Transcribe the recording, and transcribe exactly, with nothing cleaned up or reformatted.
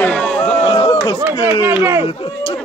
That's good.